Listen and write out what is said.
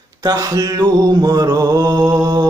تحلو مرار.